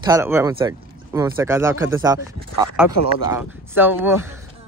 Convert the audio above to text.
Wait one sec. One sec, guys. I'll cut this out. I'll cut all that out. So,